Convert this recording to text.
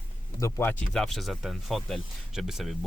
Dopłacić zawsze za ten fotel, żeby sobie było.